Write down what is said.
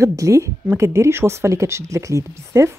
غد ليه ما كديريش وصفه اللي كتشد لك اليد بزاف.